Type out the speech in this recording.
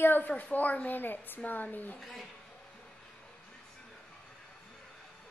For 4 minutes, Mommy. Okay.